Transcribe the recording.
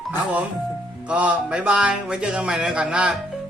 ครับผม ก็ bye bye ไว้เจอกันใหม่ในโอกาสหน้า